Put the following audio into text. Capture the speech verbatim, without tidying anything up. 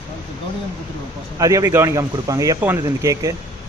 கவனிக்காம கொடுத்துருவோம் பசங்க. அது எப்படி கவனிக்காமல் கொடுப்பாங்க? எப்போ வந்தது இந்த கேக்கு?